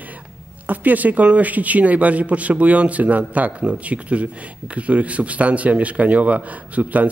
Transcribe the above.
A w pierwszej kolejności ci najbardziej potrzebujący, no tak, no ci, których substancja mieszkaniowa, substancja